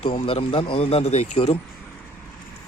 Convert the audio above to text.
Tohumlarımdan onlardan da ekiyorum.